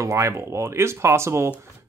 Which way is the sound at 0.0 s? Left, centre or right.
Right.